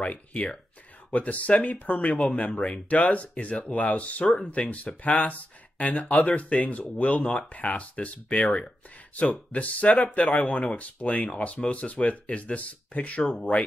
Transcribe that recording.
Right here. What the semipermeable membrane does is it allows certain things to pass and other things will not pass this barrier. So the setup that I want to explain osmosis with is this picture right